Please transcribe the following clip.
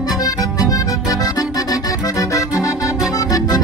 (no speech)